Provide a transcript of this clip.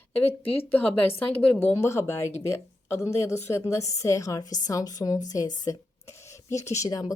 Evet, büyük bir haber, sanki böyle bomba haber gibi. Adında ya da soyadında S harfi, Samsun'un S'si. Bir kişiden.